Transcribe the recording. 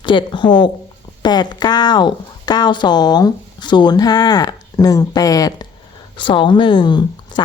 76 89 92 05 18 21.